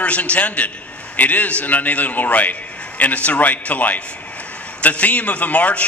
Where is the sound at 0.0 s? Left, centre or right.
Left.